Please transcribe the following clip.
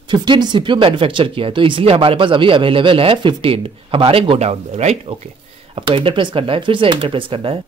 15 CPU manufacture किया है, तो इसलिए हमारे पास अभी अवेलेबल है 15 हमारे गोडाउन में, राइट। ओके, आपको एंटर प्रेस करना है, फिर से एंटर प्रेस करना है।